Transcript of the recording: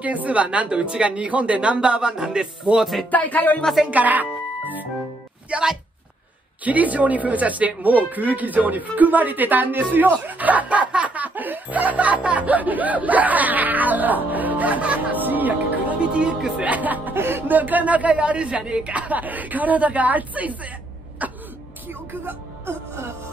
件数はなんとうちが日本でナンバーワンなんです。もう絶対通いませんから。やばい。霧状に噴射してもう空気上に含まれてたんですよ。新薬グラビティ X なかなかやるじゃねえか。体が熱いぜ。記憶が。